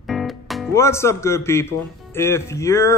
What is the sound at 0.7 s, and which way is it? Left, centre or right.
A man's voice, left.